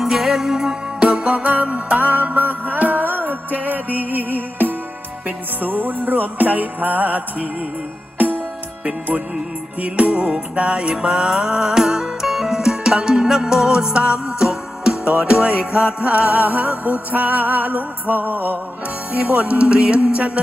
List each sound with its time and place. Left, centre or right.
0.0 s music: centre
0.9 s music: right
9.8 s speech: right
11.0 s music: centre; by 18.5 s right
19.1 s speech: right